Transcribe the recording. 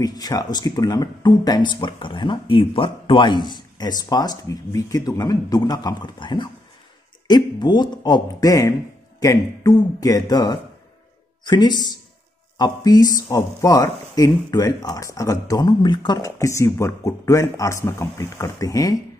अपेक्षा उसकी तुलना में 2 टाइम्स वर्क कर रहा है ना। A work twice as fast B, B के तुलना में दुगना काम करता है ना। If both of them can together finish a piece of work in 12 hours, अगर दोनों मिलकर किसी वर्क को 12 आवर्स में कंप्लीट करते हैं।